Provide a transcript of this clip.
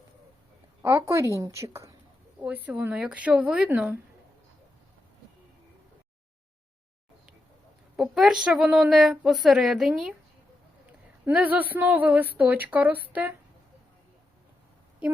а корінчик. Ось воно, якщо видно. По-перше, воно не посередині, не з основи листочка росте. І